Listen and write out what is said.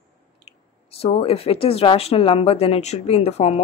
So if it is rational number, then it should be in the form